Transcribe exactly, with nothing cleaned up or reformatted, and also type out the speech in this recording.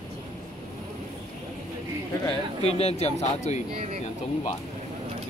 这个对面尖沙咀，中环。